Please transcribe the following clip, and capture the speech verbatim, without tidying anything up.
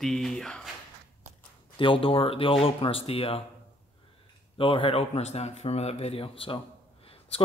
The, the old door, the old openers, the, uh, the overhead openers down, if you remember that video. So let's go.